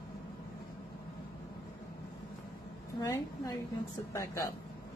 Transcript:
Right? Now you can sit back up.